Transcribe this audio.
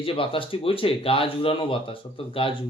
এই যে বাতাসটি বইছে, গা জুড়ানো বাতাস, অর্থাৎ গা।